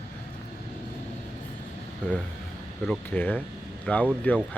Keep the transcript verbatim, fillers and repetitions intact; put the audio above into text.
예, 이렇게 라운드형.